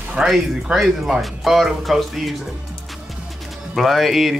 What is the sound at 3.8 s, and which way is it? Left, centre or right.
Speech, centre.